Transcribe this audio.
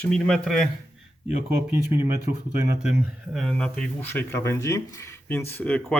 3 mm i około 5 mm tutaj na tej dłuższej krawędzi, więc